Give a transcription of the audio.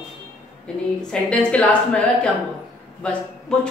यानी सेंटेंस के लास्ट में आएगा क्या हुआ, बस। बहुत।